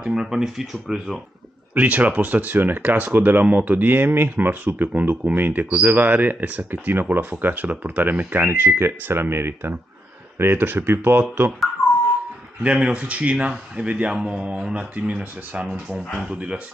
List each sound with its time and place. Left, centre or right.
0.0 s speech: centre
1.8 s speech: right
12.6 s speech: right
14.1 s speech: centre